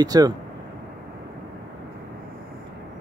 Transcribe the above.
Too.